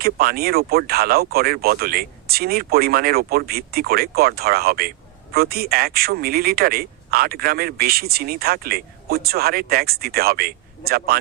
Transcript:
পানীয়ের ওপর ঢালাও করের বদলে চিনির পরিমাণের ওপর ভিত্তি করে কর ধরা হবে। প্রতি 100 মিলিলিটারে 8 গ্রামের বেশি চিনি থাকলে উচ্চ হারে ট্যাক্স দিতে হবে, যা।